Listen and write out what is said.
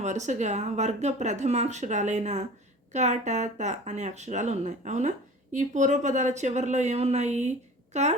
వరుసగా వర్గ ప్రథమాక్షరాలైన క, ట, త అనే అక్షరాలు ఉన్నాయి. అవునా? ఈ పూర్వపదాల చివరిలో ఏమున్నాయి? క,